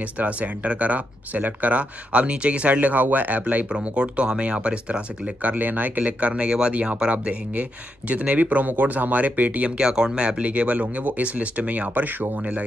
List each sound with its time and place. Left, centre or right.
0.0 s speech: right
5.4 s speech: right
9.8 s speech: centre; by 12.6 s right